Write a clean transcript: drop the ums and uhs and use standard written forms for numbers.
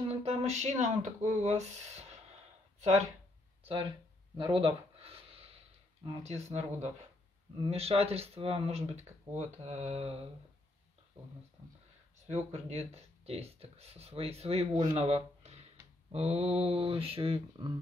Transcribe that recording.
Это мужчина, он такой у вас царь, царь народов, отец народов. Вмешательство, может быть, какого-то, что у нас там, свекр, дед, тесть, так, своевольного. О, еще и.